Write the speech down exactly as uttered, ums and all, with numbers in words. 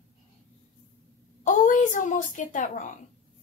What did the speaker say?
Always almost get that wrong.